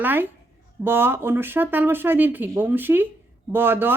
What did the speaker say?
ব অনুস্বার তালবস্বয় দীর্ঘি বংশী, ব দ।